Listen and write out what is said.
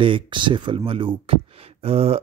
Lake Saif al-Malook.